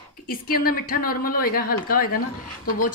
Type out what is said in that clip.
इसके अंदर मीठा नॉर्मल होएगा, हल्का होएगा ना, तो वो।